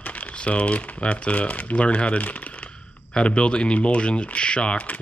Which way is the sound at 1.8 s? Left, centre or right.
Left.